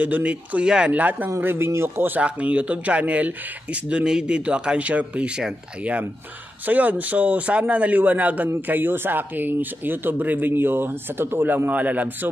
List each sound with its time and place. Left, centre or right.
0.0 s speech: right
0.7 s speech: centre
0.9 s speech: right
1.4 s speech: right
1.7 s a man's voice: right
2.2 s speech: right
4.0 s speech: centre
6.6 s speech: right